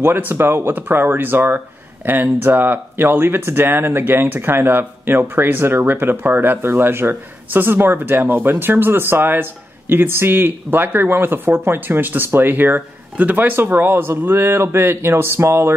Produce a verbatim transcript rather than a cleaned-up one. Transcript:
What it's about, what the priorities are, and uh, you know, I'll leave it to Dan and the gang to kind of, you know, praise it or rip it apart at their leisure. So this is more of a demo, but in terms of the size, you can see BlackBerry went with a four point two inch display here. The device overall is a little bit, you know, smaller.